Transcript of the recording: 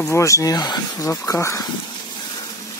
Обожнюю в лапках.